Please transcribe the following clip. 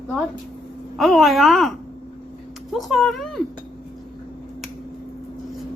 ร้อน อร่อยอ่ะ ทุกคน